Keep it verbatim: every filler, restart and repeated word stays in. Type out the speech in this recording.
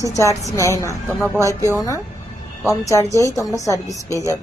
Charge নেয় না, তোমরা ভয় পেও না, কম চার্জেই তোমরা সার্ভিস পেয়ে যাবে।